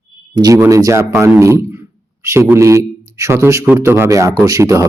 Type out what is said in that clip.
জীবনে যা পাননি সেগুলি স্বতঃস্ফূর্তভাবে আকর্ষিত হবে।